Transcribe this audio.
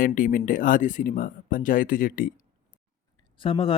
ടീമിന്റെ ആദ്യ cinema panchayat jetty.